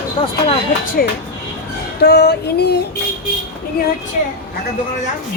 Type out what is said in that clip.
10তলা হচ্ছে। তো ইনি হচ্ছে। কাকার দোকানে যান।